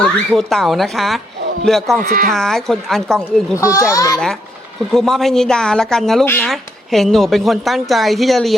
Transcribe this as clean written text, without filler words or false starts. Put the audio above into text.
หรือคุณครูเต่านะคะเหลือกล่องสุดท้ายคนอันกล่องอื่นคุณครูแจกหมดแล้ว คุณครูมอบให้นิดาแล้วกันนะลูกนะ เห็นหนูเป็นคนตั้งใจที่จะเรียน